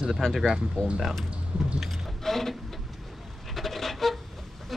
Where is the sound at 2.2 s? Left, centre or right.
Centre.